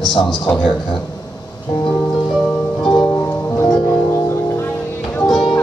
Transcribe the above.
The song's called Haircut.